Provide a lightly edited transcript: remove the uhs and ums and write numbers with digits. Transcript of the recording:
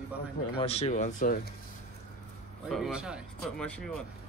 Putting my shoe on, sorry. Why are you being shy? Put my shoe on.